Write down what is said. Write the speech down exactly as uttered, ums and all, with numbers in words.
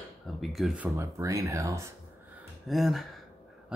That'll be good for my brain health. And